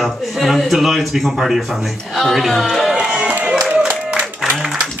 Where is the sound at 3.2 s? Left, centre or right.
Right.